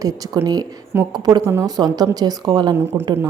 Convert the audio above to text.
తెచ్చుకుని ముక్కు పుడకను సొంతం చేసుకోవాలనుకుంటున్నాను.